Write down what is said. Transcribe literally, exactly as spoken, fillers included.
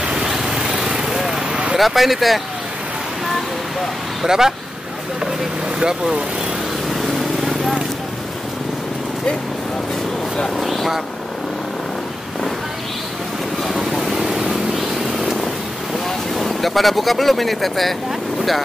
Berapa ini teh? Berapa? dua puluh. Eh, maaf. Udah pada buka belum ini teteh? Udah.